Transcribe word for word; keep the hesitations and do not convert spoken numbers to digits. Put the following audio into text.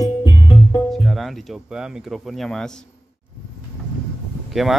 Sekarang dicoba mikrofonnya, Mas. Oke, Mas.